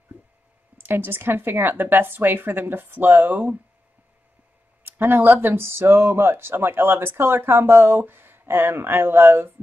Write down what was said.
And just kind of figuring out the best way for them to flow. And I love them so much. I'm like, I love this color combo. I love